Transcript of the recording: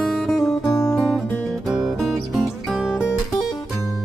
(no speech)